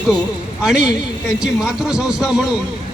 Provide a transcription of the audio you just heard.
आणि त्यांची मातृसंस्था म्हणून.